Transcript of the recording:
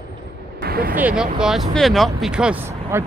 But fear not, guys, fear not, because I